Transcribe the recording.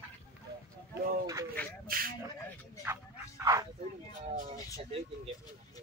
Cái túi nó ca sĩ chuyên nghiệp.